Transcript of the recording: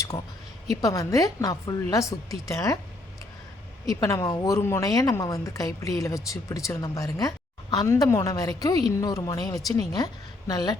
இப்போ வந்து நான் ஃபுல்லாக சுற்றிட்டேன். இப்போ நம்ம ஒரு முனையை நம்ம வந்து கைப்பிடியில் வச்சு பிடிச்சிருந்தோம் பாருங்கள், அந்த முனை வரைக்கும் இன்னொரு முனையை வச்சு நீங்கள் நல்லா.